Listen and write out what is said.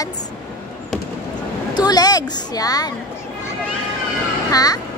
Two legs. Yan. Ha?